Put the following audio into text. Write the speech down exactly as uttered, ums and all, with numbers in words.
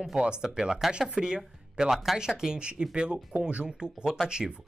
Composta pela caixa fria, pela caixa quente e pelo conjunto rotativo.